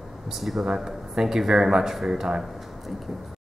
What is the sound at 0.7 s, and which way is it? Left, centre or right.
A man's voice, centre.